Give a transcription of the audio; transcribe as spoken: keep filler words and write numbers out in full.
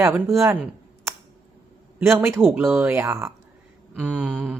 อะเพื่อนๆ เลือกไม่ถูกเลยอ่ะ อืม